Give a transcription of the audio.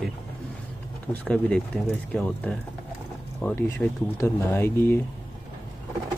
तो उसका भी देखते हैं गाइस क्या होता है। और ये शायद कबूतर नहाएगी ये।